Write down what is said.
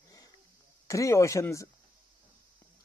Three oceans.